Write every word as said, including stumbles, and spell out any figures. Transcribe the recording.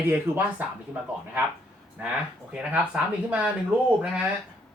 เดียคือวาดสามเหลี่ยมขึ้นมาก่อนนะครับนะโอเคนะครับสามเหลี่ยมขึ้นมาหนึ่งรูปนะฮะ